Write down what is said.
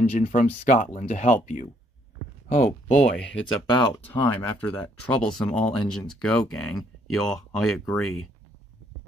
Engine from Scotland to help you. Oh boy, it's about time after that troublesome All Engines Go gang. Yeah, I agree.